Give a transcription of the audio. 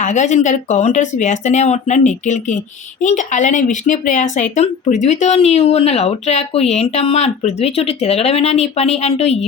నాగార్జున గారు కౌంటర్స్ వేస్తూనే ఉంటున్నాడు నిఖిల్కి. ఇంకా అలానే విష్ణుప్రియ సైతం పృథ్వీతో నీవు ఉన్న లవ్ ట్రాక్ ఏంటమ్మా, పృథ్వీ చుట్టూ తిరగడమేనా నీ పని అంటూ.